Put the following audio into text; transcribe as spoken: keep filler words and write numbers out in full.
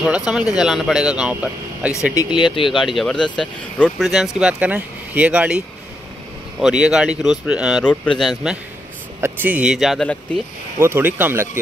थोड़ा संभल के चलाना पड़ेगा गांव पर। अगर सिटी के लिए तो ये गाड़ी ज़बरदस्त है। रोड प्रेजेंस की बात करें, ये गाड़ी और ये गाड़ी की रोड रोड प्रेजेंस में अच्छी ये ज़्यादा लगती है, वो थोड़ी कम लगती है।